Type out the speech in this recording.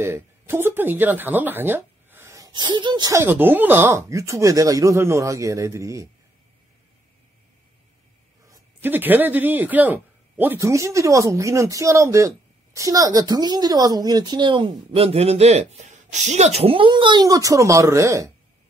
통수평 인재란 단어는 아니야? 수준 차이가 너무나. 유튜브에 내가 이런 설명을 하기엔 애들이. 근데 걔네들이 그냥 어디 등신들이 와서 우기는 티가 나오면 돼. 그러니까 등신들이 와서 우기는 티 내면 되는데 지가 전문가인 것처럼 말을 해.